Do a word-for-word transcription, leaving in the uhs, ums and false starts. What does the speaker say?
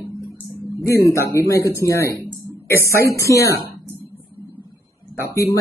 恁逐家莫去听伊，会使听，tapi。